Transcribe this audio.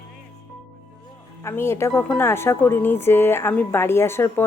আমি এটা কখনো আশা করিনি যে আমি বাড়ি আসার পর।